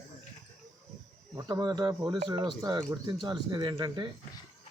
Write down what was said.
మొట్టమొదట పోలీసు వ్యవస్థ గుర్తించాల్సినది ఏంటంటే,